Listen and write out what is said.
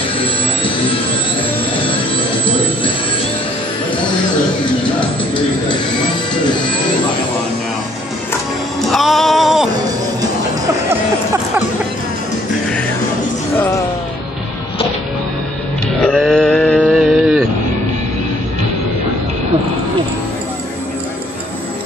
Pile on now. Oh!